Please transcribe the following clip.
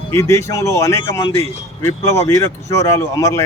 ఈ దేశంలో అనేక మంది విప్లవ వీర కిషోరాలు అమరులైన.